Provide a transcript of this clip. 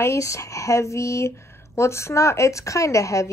Nice, heavy, well, it's not, it's kind of heavy.